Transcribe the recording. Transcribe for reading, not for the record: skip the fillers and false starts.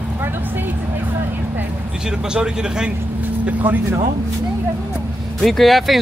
Maar nog steeds, het heeft wel impact. Je ziet het maar zo dat je er geen... Je hebt het gewoon niet in de hand. Nee, daarom. Wie kun je even in?